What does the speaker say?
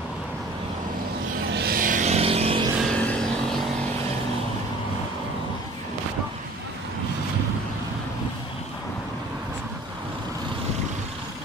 (no speech)